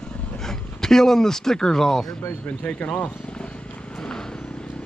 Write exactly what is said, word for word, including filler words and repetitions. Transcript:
Peeling the stickers off. Everybody's been taken off.